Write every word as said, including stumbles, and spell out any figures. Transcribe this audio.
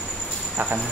Akan.